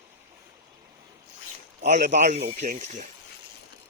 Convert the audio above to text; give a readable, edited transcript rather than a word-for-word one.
Ale walnął pięknie.